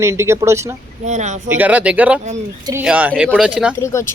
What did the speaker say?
ఇంటికి ఎప్పుడు వచ్చినా? నేనా? ఇక్కడ దగ్గర. ఎప్పుడు వచ్చినా? 3కి.